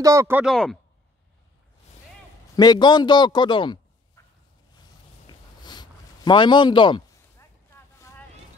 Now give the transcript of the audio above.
Gondolkodom. Még gondolkodom. Majd mondom.